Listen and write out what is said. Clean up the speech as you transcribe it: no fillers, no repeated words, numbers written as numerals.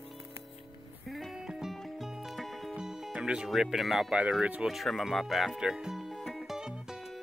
I'm just ripping them out by the roots. We'll trim them up after.